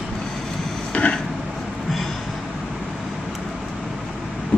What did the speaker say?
(no speech)